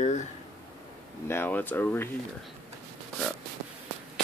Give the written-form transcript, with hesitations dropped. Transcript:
Now it's over here. Crap.